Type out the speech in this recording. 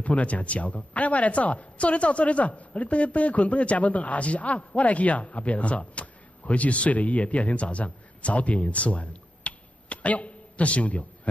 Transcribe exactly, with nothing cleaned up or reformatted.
喷啊诚嚼，讲啊，你我来走啊，做你走，做你走，啊你转去转去睏，转去食饭顿啊是啊，我来去啊，啊别来走，回去睡了一夜，第二天早上早点也吃完了，哎呦，才想著。